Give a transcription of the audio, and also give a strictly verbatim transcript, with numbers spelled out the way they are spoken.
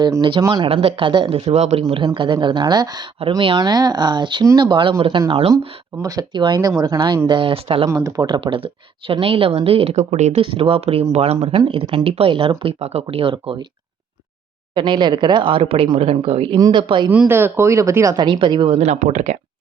நிஜமாக நடந்த கதை இந்த சிறுவாபுரி முருகன் கதைங்கிறதுனால அருமையான சின்ன பாலமுருகன்னாலும் ரொம்ப சக்தி வாய்ந்த முருகனாக இந்த ஸ்தலம் வந்து போற்றப்படுது. சென்னையில் வந்து இருக்கக்கூடியது சிறுவாபுரி பாலமுருகன். இது கண்டிப்பாக எல்லாரும் போய் பார்க்கக்கூடிய ஒரு கோவில். சென்னையில் இருக்கிற ஆறுபடை முருகன் கோவில். இந்த ப இந்த கோயிலை பற்றி நான் தனிப்பதிவு வந்து நான் போட்டிருக்கேன்.